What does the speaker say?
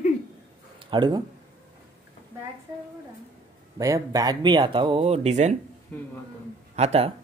అడుగు. Back side కూడా. భయ్యా, బ్యాక్ भी आता वो डिजाइन आता?